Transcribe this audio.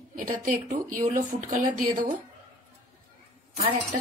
এটাতে একটু yellow food colour দিয়ে দেবো, আর একটা।